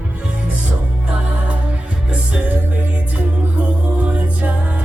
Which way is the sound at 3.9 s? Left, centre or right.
Right.